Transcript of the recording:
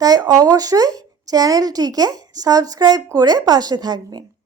তাই অবশ্যই চ্যানেলটিকে সাবস্ক্রাইব করে পাশে থাকবেন।